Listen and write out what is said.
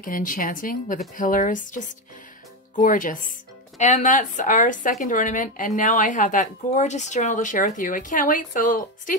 And enchanting with the pillars, just gorgeous. And that's our second ornament. And now I have that gorgeous journal to share with you. I can't wait, so stay